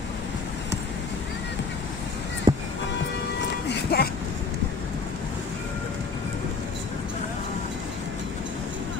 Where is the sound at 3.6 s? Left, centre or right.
Left.